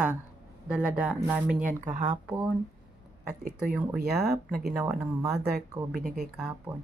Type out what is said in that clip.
Dala namin yan kahapon. At ito yung uyap na ginawa ng mother ko, binigay kahapon.